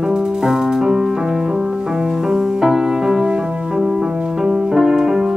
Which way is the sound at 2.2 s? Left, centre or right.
Centre.